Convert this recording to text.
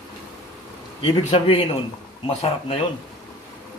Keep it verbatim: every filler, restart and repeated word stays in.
Ibig sabihin nun, masarap na yon.